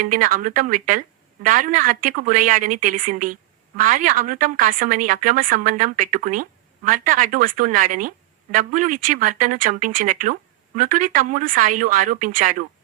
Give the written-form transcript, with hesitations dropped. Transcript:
చెందిన అమృతం విట్టల్ దారుణ హత్యకు గురయ్యాడని తెలిసింది. భార్య అమృతం కాసమని అక్రమ సంబంధం పెట్టుకుని భర్త అడ్డు వస్తున్నాడని డబ్బులు ఇచ్చి భర్తను చంపించినట్లు మృతుడి తమ్ముడు సాయిలు ఆరోపించాడు.